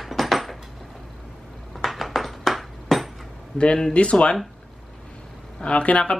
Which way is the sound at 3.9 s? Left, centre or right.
Left.